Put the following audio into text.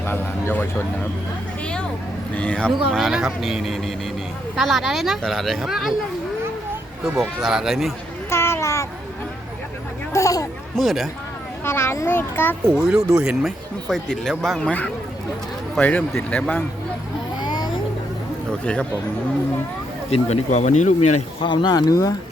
ลานเยาวชนนะครับ นี่ครับมาแล้วครับนี่นี่นี่นี่นี่ ตลาดอะไรนะ ตลาดอะไรครับลูกบอกตลาดอะไรนี่ ตลาด มืดเหรอ ตลาดมืดก็ โอ้ยลูกดูเห็นไหมไฟติดแล้วบ้างไหมไฟเริ่มติดแล้วบ้าง โอเคครับผมกินก่อนดีกว่าวันนี้ลูกมีอะไรข้าวหน้าเนื้อ